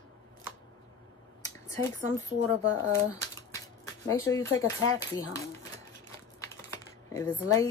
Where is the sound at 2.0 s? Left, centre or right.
Left.